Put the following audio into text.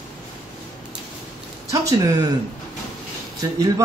참치는 제 일반.